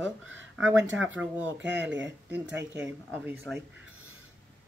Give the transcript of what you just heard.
I went out for a walk earlier, didn't take him, obviously.